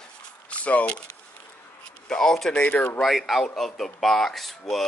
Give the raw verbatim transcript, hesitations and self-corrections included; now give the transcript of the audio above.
So the alternator right out of the box was